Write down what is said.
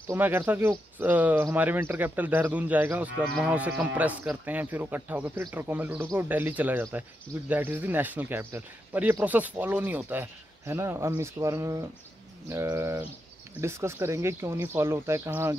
तो मैं कहता कि वो हमारे विंटर कैपिटल देहरादून जाएगा, उसके बाद वहाँ उसे कंप्रेस करते हैं, फिर वो इकट्ठा होकर फिर ट्रकों में लोड होकर दिल्ली चला जाता है, क्योंकि that is the national capital. पर ये प्रोसेस फॉलो नहीं होता है, है ना। हम इसके बारे में डिस्कस करेंगे क्यों नहीं फॉलो होता है, कहाँ।